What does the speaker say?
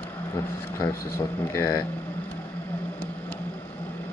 That's as close as I can get.